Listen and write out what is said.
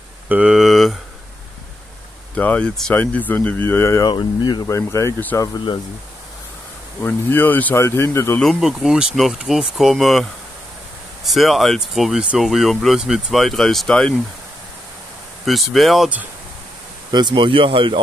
Da, jetzt scheint die Sonne wieder, ja, und mir beim Regen schaffen lassen. Und hier ist halt hinter der Lumpengrust noch drauf gekommen. Sehr als Provisorium, bloß mit zwei, drei Steinen beschwert, dass man hier halt